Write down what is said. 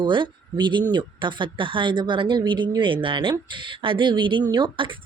വിരിഞ്ഞു. തഫത്തഹ എന്ന് പറഞ്ഞാൽ വിരിഞ്ഞു എന്നാണ്. അത് വിരിഞ്ഞു.